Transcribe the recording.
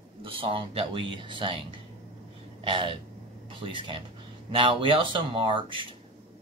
The song that we sang at police camp. Now, we also marched.